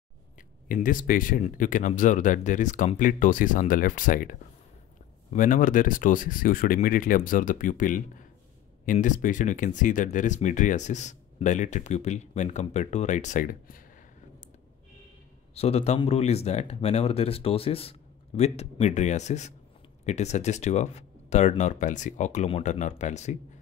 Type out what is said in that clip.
In this patient, you can observe that there is complete ptosis on the left side. Whenever there is ptosis, you should immediately observe the pupil. In this patient, you can see that there is mydriasis, dilated pupil when compared to right side. So the thumb rule is that whenever there is ptosis with mydriasis, it is suggestive of third nerve palsy, oculomotor nerve palsy.